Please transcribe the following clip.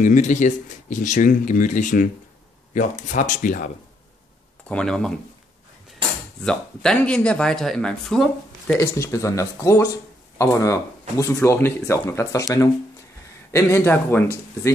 Gemütlich ist, ich einen schönen, gemütlichen, ja, Farbspiel habe. Kann man ja mal machen. So, dann gehen wir weiter in meinen Flur. Der ist nicht besonders groß, aber naja, muss ein Flur auch nicht, ist ja auch nur Platzverschwendung. Im Hintergrund seht